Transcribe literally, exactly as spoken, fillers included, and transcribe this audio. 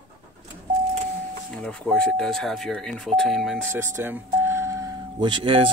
And of course it does have your infotainment system, which is